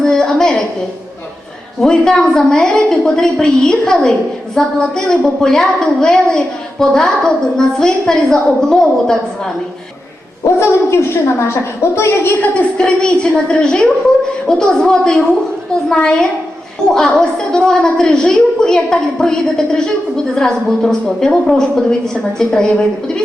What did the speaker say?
З Америки. Вуйкам з Америки, котрі приїхали, заплатили, бо поляки ввели податок на цвинтарі за облогу так званий. Оце Лемківщина наша. Ото як їхати з Криниці на Крижівку, ото злотий рух, хто знає. Ну, а ось ця дорога на Крижівку, і як так проїдете Крижівку, буде зразу будуть Розтоки. Я вам прошу подивитися на ці краєвиди. Подивіться.